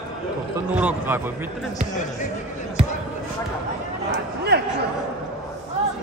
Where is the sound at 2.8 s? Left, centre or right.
Centre.